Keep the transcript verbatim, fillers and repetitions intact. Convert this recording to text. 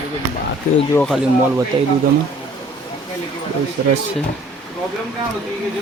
બાકી જો ખાલી મોલ બતાવી દઉં તમે, બહુ સરસ છે.